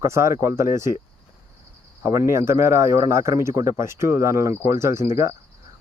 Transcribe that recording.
ఒక్కసారి కొలతలేసి అవన్నీ ఎంతమేర ఎవరైనా ఆక్రమించుకుంటే ఫస్ట్ దానిని కోల్చాల్సిందిగా.